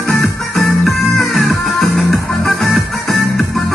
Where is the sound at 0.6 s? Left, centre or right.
Centre.